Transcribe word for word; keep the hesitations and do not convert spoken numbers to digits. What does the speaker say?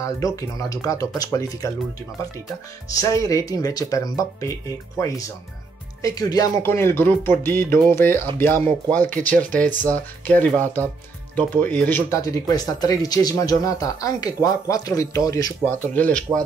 Che non ha giocato per squalifica all'ultima partita, sei reti invece per Mbappé e Quaison. E chiudiamo con il gruppo D, dove abbiamo qualche certezza che è arrivata dopo i risultati di questa tredicesima giornata. Anche qua quattro vittorie su quattro delle squadre.